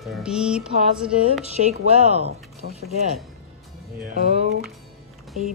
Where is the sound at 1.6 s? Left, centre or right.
Centre.